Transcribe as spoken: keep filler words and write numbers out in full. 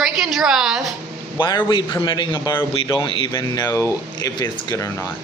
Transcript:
Drink and drive. Why are we promoting a bar we don't even know if it's good or not?